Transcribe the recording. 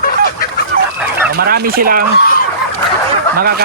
Marami silang.